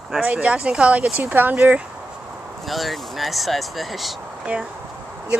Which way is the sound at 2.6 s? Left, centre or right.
Centre.